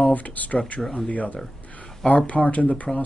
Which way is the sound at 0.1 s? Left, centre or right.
Left.